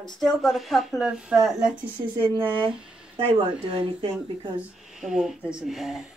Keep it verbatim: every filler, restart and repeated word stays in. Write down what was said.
I've still got a couple of uh, lettuces in there. They won't do anything because the warmth isn't there.